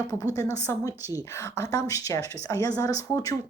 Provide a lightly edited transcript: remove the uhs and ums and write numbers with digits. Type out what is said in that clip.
Побути на самоті, а там ще щось. А я зараз хочу.